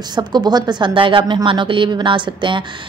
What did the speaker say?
सबको बहुत पसंद आएगा। आप मेहमानों के लिए भी बना सकते हैं।